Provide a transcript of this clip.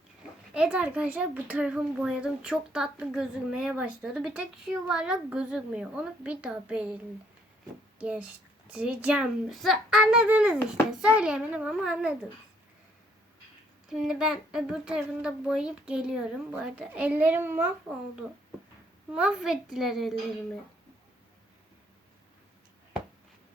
Evet arkadaşlar, bu tarafımı boyadım. Çok tatlı gözükmeye başladı. Bir tek şu yuvarlak gözükmüyor. Onu bir daha belirleştireceğim. Anladınız işte. Söyleyemedim ama anladınız. Şimdi ben öbür tarafını da boyayıp geliyorum. Bu arada ellerim mahvoldu. Mahvettiler ellerimi.